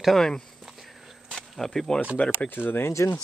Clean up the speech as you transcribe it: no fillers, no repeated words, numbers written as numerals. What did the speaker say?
Time. People wanted some better pictures of the engine,